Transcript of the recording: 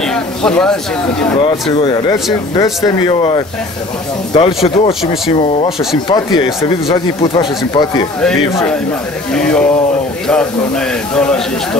Po 20 godina. 20 godina. Recite mi, da li će doći, mislim, ovo vaše simpatije, jeste vidjeli zadnji put vaše simpatije, bivše? Ima. Jo, kako ne, dolazi sto.